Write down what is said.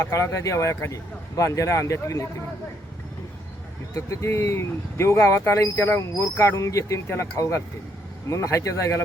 पाताळाचा देवायाखाली बांधलेला आंब्यात बी नेते. तर ती देव गावात आला आणि त्याला वर काढून घेते आणि त्याला खाऊ घालते, म्हणून हायच्या जागेला.